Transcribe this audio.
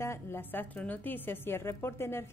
Las astronoticias y el reporte energético.